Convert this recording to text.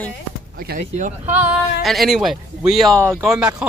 Okay, here. Hi. And anyway, we are going back home.